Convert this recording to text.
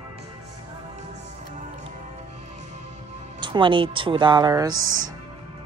$22.